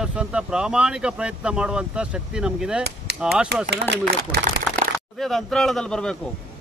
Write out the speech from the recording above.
ಪ್ರಾಮಾಣಿಕ ಪ್ರಯತ್ನ ಮಾಡುವಂಥ ಶಕ್ತಿ ನಮಗಿದೆ. ಆ ಆಶ್ವಾಸನೆ ನಿಮಗೆ ಕೊಡ್ತೀವಿ. ಹೃದಯದ ಅಂತರಾಳದಲ್ಲಿ ಬರಬೇಕು.